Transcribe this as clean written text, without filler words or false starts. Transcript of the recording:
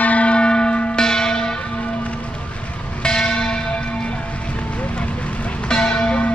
(no speech)